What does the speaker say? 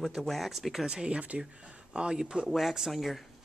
With the wax, because hey, after all you put wax on your